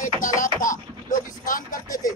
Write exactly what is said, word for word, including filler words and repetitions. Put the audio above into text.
एक तालाब था, लोग स्नान करते थे।